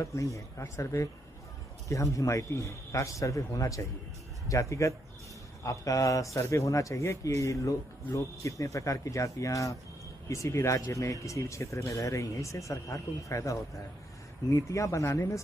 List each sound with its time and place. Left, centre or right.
0.0 s a man's voice: left